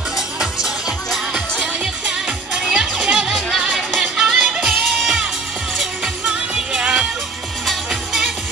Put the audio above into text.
Till you die, but you're still alive, and I'm here to remind you of the.